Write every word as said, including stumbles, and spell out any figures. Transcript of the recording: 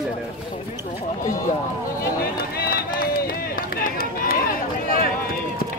哎呀。